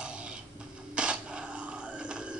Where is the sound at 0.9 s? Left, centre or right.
Right.